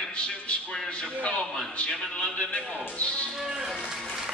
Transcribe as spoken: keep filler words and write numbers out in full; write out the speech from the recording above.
Friendship Squares of Coleman, Jim and Linda Nichols.